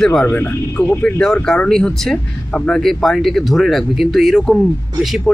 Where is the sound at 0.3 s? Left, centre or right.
Left.